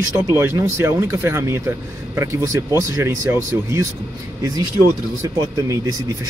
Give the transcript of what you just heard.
Stop loss não ser a única ferramenta para que você possa gerenciar o seu risco, existem outras. Você pode também decidir fechar